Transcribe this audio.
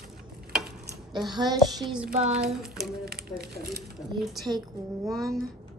The Hershey's bar, you take one.